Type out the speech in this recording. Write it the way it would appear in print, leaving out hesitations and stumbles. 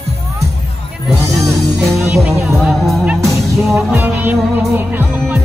Và mình ta bỏ qua cho nhau.